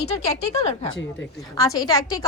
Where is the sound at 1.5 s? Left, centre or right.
Centre.